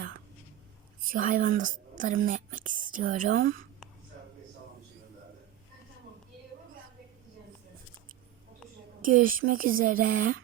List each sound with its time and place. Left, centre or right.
1.0 s speech: right
9.0 s a woman's voice: right